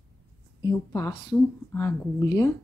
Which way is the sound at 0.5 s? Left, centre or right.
Centre.